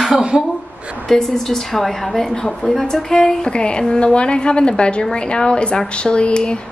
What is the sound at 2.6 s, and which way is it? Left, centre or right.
Speech, centre.